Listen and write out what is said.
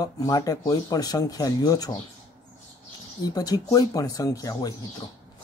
માટે કોઈ પણ સંખ્યા લ્યો છો, એ પછી કોઈ પણ સંખ્યા હોય મિત્રો.